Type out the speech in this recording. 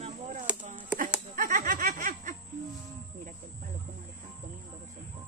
Mira que el palo como le están comiendo los.